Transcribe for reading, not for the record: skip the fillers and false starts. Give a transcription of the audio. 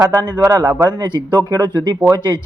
ખાતાની દ્વારા લાભાર્થીને સીધો ખેડૂત સુધી પહોંચે.